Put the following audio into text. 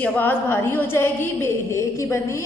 आवाज़ भारी हो जाएगी, बे हे की बनी।